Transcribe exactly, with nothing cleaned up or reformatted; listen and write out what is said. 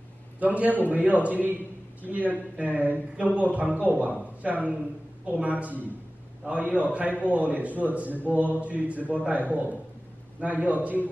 中间我们也有经历经验，呃，用过团购网，像购妈吉，然后也有开过脸书的直播去直播带货，那也有经过。